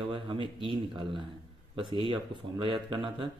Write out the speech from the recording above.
हुआ है, हमें ई निकालना है। बस यही आपको फॉर्मूला याद करना था।